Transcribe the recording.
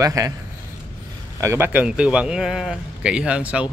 Bác hả? Các bác cần tư vấn kỹ hơn, sâu.